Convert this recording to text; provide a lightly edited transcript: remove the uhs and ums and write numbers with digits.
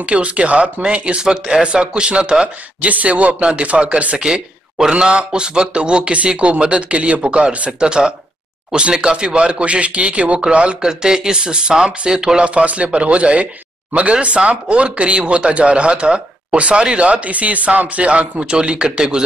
क्योंकि उसके हाथ में इस वक्त ऐसा कुछ न था जिससे वो अपना दिफा कर सके और ना उस वक्त वो किसी को मदद के लिए पुकार सकता था। उसने काफी बार कोशिश की कि वो क्राल करते इस सांप से थोड़ा फासले पर हो जाए, मगर सांप और करीब होता जा रहा था और सारी रात इसी सांप से आंख मुचोली करते गुजर।